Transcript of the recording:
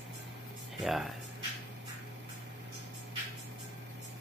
Yan.